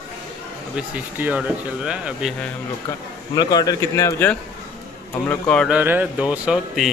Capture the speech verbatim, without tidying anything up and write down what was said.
अभी sixty order चल रहा है। अभी है हम लोग का हम लोग का ऑर्डर कितना है अफजल? हम लोग का ऑर्डर है दो सौ तीन।